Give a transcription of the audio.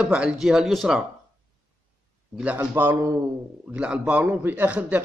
على الجهة اليسرى، قلع البالون في آخر دقيقة.